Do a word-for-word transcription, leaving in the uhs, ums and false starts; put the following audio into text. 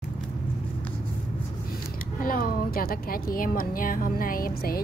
Hello, chào tất cả chị em mình nha. Hôm nay em sẽ